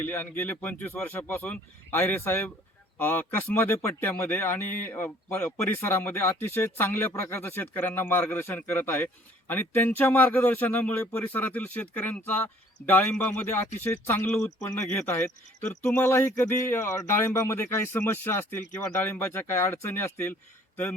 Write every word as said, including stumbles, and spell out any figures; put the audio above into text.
आणि गेले पंचवीस वर्षापासून आयरे साहेब अ, कसमादे पट्ट्यामध्ये आणि अ, प- परिसरामध्ये अतिशय चांगल्या प्रकारचं शेतकऱ्यांना मार्गदर्शन करत आहे आणि त्यांच्या मार्गदर्शनामुळे परिसरातील शेतकऱ्यांचा डाळिंबामध्ये अतिशय चांगलं उत्पन्न घेत आहेत. तर तुम्हालाही कधी अ, डाळिंबामध्ये काही समस्या असतील किंवा डाळिंबाच्या काही अडचणी असतील तर.